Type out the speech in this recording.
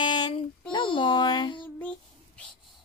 No more.